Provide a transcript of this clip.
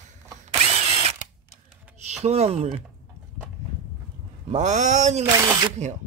시원한 물 많이 많이 드세요.